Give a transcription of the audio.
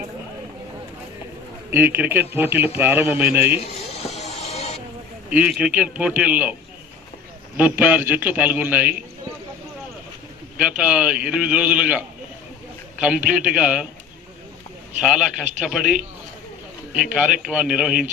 ఈ క్రికెట్ పోటీలు ప్రారంభమైనాయి. ఈ క్రికెట్ పోటీల్లో 36 జట్లు పాల్గొన్నాయి. గత 8 రోజులుగా కంప్లీట్గా చాలా కష్టపడి ఈ కార్యక్రమాన్ని నిర్వహించి.